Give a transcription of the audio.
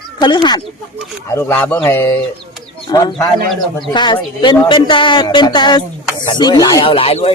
พฤหัส ลูกหลานเบิ่งให้ พรพารวยเด้อเพิ่นสิ ค่ะ เป็นแต่ คันรวยหลายเอาหลายรวย